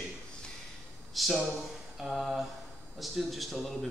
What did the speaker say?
So let's do just a little bit.